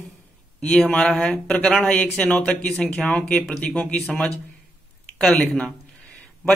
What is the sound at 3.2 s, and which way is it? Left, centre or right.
Speech, left.